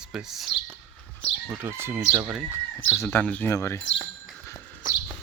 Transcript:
Space. ওটা হচ্ছে মিদ্যা বাড়ি, এটা হচ্ছে দানিশ মিয়া বাড়ি।